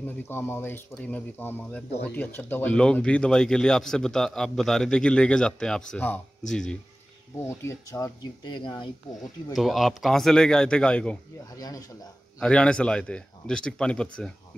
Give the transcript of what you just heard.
में भी काम आवे, स्प्रे में भी काम आवे, बहुत ही अच्छा दवाई। लोग भी दवाई के लिए आपसे आप बता रहे थे कि लेके जाते हैं आपसे। हाँ। जी जी। बहुत ही अच्छा जीवते गाय, बहुत ही। तो आप कहाँ से लेके आए थे गाय को? ये हरियाणा से लाया। हरियाणा से लाए थे, डिस्ट्रिक्ट पानीपत से।